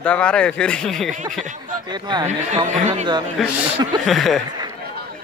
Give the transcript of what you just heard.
दबाएर फेरि। पेटमा हान्ने कम्मर पनि झर्नु।